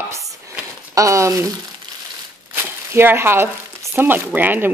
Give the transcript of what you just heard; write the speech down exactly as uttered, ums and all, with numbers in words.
Um, here I have some like random